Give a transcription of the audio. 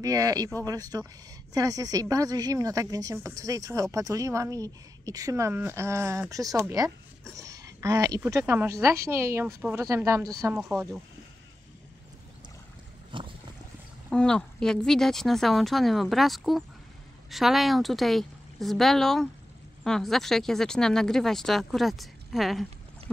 I po prostu teraz jest jej bardzo zimno, tak więc ją tutaj trochę opatuliłam i trzymam przy sobie. I poczekam, aż zaśnie i ją z powrotem dam do samochodu. No, jak widać na załączonym obrazku, szaleją tutaj z Bellą. O, zawsze jak ja zaczynam nagrywać, to akurat.